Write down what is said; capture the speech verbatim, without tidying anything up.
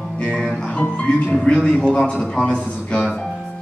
And I hope you can really hold on to the promises of God.